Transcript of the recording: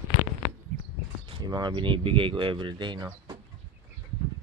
Yung mga binibigay ko everyday, no.